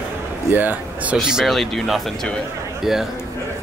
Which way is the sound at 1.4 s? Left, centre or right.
Centre.